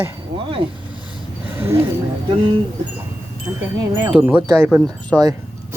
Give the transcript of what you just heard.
โอ้ย จน มันจะแห้งแล้ว ตุ่นหัวใจเพิ่นซอย